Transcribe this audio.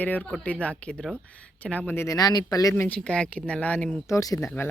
ಬೇರೆಯವ್ರು ಕೊಟ್ಟಿದ್ದು ಹಾಕಿದ್ರು, ಚೆನ್ನಾಗಿ ಬಂದಿದೆ. ನಾನು ಇದು ಪಲ್ಯದ ಮೆಣಸಿನ್ಕಾಯಿ ಹಾಕಿದ್ನಲ್ಲ, ನಿಮ್ಗೆ ತೋರಿಸಿದ್ನಲ್ವಲ್ಲ.